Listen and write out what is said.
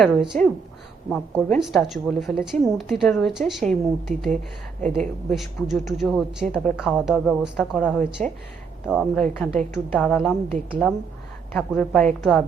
রয়েছে, মাফ করবেন, স্ট্যাচু বলে ফেলেছি, মূর্তিটা রয়েছে। সেই মূর্তিতে এদের বেশ পুজো টুজো হচ্ছে, তারপরে খাওয়া দাওয়ার ব্যবস্থা করা হয়েছে। তো আমরা এখানটা একটু দাঁড়ালাম, দেখলাম, ঠাকুরের পায়ে একটু।